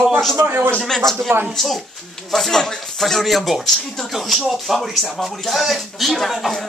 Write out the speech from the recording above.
Wacht maar, jongens. Wacht maar. Wacht maar. Ik was nog niet aan boord. Schiet dat toch eens op. Waar moet ik staan? Waar moet ik staan? Hier.